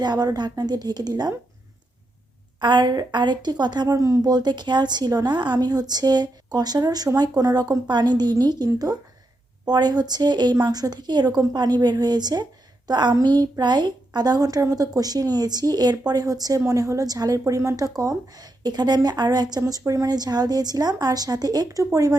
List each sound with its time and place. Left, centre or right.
0.0 s speech: right
2.6 s speech: right
3.9 s speech: right
4.2 s a woman's voice: right